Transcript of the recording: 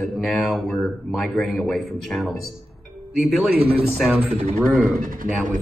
Now we're migrating away from channels. The ability to move a sound through the room now with